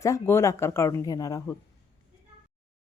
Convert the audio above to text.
गोल आकार काढून घेणार आहोत.